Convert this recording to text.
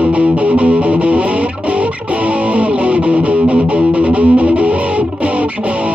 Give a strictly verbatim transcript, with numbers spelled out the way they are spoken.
(no speech)